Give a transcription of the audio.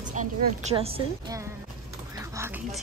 And her dresses. And we're walking to